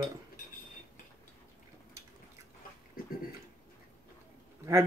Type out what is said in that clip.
Have